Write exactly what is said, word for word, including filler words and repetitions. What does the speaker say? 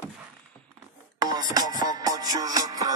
Скофа по чужих.